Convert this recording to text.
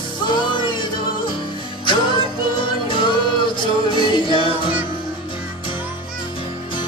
Voidu corpul nu tu.